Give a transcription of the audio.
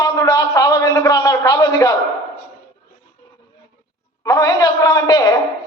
ఆంధ్రుడా చావెందుకురా అన్నాడు కాళోజీ గారు. మనం ఏం చేస్తున్నామంటే